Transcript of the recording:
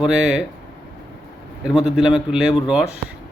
পরে এর মধ্যে দিলাম একটু লেবুর রস।